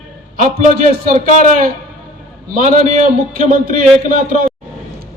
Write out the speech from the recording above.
आपलं जे सरकार आहे, माननीय मुख्यमंत्री एकनाथराव.